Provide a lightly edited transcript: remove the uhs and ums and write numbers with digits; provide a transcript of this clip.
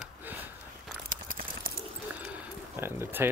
And the tail.